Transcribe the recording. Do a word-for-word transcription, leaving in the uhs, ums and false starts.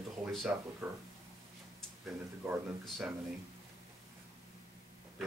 The Holy Sepulchre, been at the Garden of Gethsemane,